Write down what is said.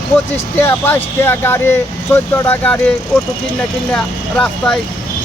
25টা 22টা গাড়ি, 14টা গাড়ি অটো কিনে কিনে রাস্তায়।